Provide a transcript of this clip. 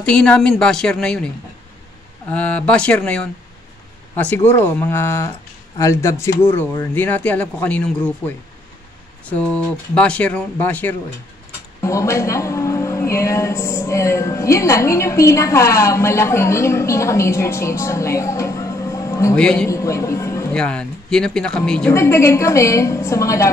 Tingin namin basher na yun eh. Basher na yun. Siguro, mga AlDub siguro, or hindi natin alam kung kaninong grupo eh. So, basher eh. Woman na. Yes. And yun lang, yun yung pinaka-malaking, yun yung pinaka-major change ng life ko noong 2023. Yan. Yun ang pinaka-major. Nadagdagan kami sa mga